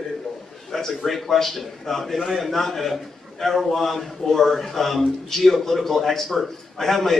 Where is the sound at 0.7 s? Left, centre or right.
Centre.